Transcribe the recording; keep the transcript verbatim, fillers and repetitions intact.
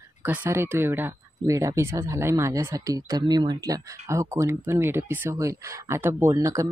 कसा रे तू एवढा वेडापिसा झाला आहे माझ्यासाठी? तर मी म्हटलं, अहो कोणी पण वेडंपिसं होईल, आता बोलणं कमी.